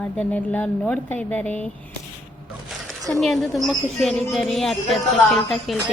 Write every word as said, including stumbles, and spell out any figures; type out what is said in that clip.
ಅದನ್ನೆಲ್ಲ ನೋಡ್ತಾ ಇದ್ದಾರೆ. ಸನ್ನಿ ಅಂತೂ ತುಂಬ ಖುಷಿಯಲ್ಲಿದ್ದಾರೆ. ಅತ್ತೆ ಹತ್ರ ಕೇಳ್ತಾ ಕೇಳ್ತಾ.